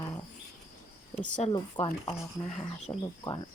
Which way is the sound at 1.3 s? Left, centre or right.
Centre.